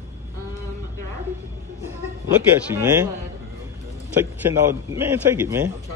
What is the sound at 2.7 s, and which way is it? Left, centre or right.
Speech, centre.